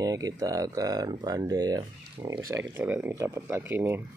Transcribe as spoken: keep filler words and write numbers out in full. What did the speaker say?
Kita akan pandai ya. Ini saya kita lihat, ini dapat lagi nih.